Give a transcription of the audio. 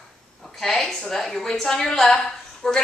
Okay, so that your weight's on your left. We're going